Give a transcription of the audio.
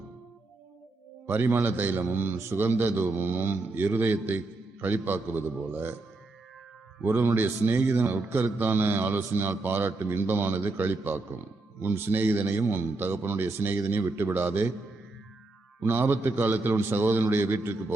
பரிமள தைலமும் சுகந்த தூபமும் இருதயத்தை களிப்பாக்குவது போல ஒருவனுடைய சிநேகிதன் உட்கருத்தான ஆலோசனையால் பாராட்டும் இன்பமானது களிப்பாக்கும். உன் சிநேகிதனையும் உன் தகப்பனுடைய சிநேகிதனையும் விட்டுவிடாதே. உன் ஆபத்து காலத்தில் உன் சகோதரனுடைய வீட்டிற்கு.